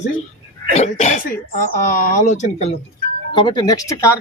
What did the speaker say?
దయచేసి ఆ ఆలోచనకి వెళ్ళొద్దు. కాబట్టి నెక్స్ట్.